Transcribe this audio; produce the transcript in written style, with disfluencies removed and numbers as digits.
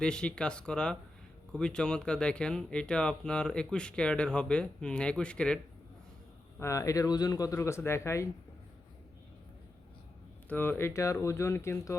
দেশি কাজ করা, খুবই চমৎকার। দেখেন এটা আপনার 21 ক্যারেটের হবে, 21 ক্যারেট। এটার ওজন কতটুকু আছে দেখাই। তো এটার ওজন কিন্তু